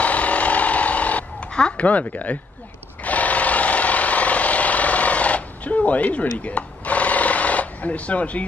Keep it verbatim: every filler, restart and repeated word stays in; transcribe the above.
Huh? Can I have a go? Yeah. Do you know what? It is really good. And it's so much easier.